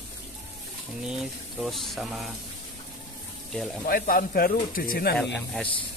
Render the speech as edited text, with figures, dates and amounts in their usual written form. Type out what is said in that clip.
Ini terus sama DLM. Pokoknya tahun baru dijinan. DLMS.